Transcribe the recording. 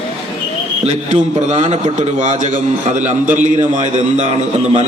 അതിൽ ഏറ്റവും പ്രധാനപ്പെട്ട ഒരു വാചകം, അതിൽ അന്തർലീനമായത് എന്താണ് എന്ന്.